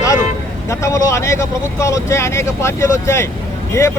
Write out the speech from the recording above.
కాదు. గతంలో అనేక ప్రభుత్వాలు వచ్చాయి, అనేక పార్టీలు వచ్చాయి. ఏ